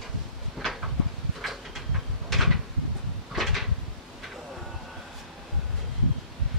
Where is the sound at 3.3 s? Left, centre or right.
Centre.